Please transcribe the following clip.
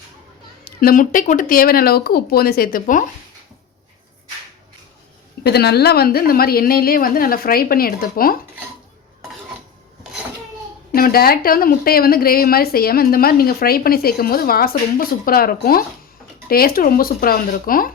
இந்த முட்டைக்கு மட்டும் தேவையான அளவுக்கு உப்பு வந்து சேர்த்துப்போம். இப்போ இதை நல்லா வந்து இந்த மாதிரி எண்ணெயிலே வந்து நல்லா ஃப்ரை பண்ணி எடுத்துப்போம். நம்ம டேரெக்டாக வந்து முட்டையை வந்து கிரேவி மாதிரி செய்யாமல் இந்த மாதிரி நீங்கள் ஃப்ரை பண்ணி சேர்க்கும் போது வாசம் ரொம்ப சூப்பராக இருக்கும், டேஸ்ட்டும் ரொம்ப சூப்பராக வந்திருக்கும்.